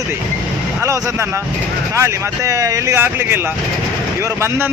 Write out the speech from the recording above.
ಅಲ್ಲ ವಸಂತಣ್ಣ, ಖಾಲಿ, ಮತ್ತೆ ಎಲ್ಲಿಗೆ ಹಾಕ್ಲಿಕ್ಕಿಲ್ಲ. ಇವರು ಬಂದಂತ.